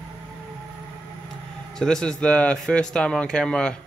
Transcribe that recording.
So this is the first time on camera.